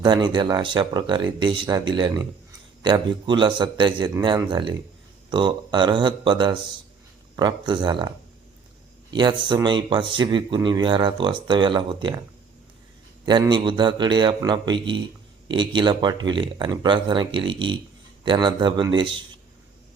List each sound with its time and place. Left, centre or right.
0.0 s speech: centre
9.1 s speech: centre
13.2 s speech: centre